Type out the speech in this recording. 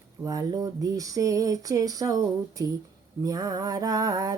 વાલો દિશે છે સૌથી ન્યારા.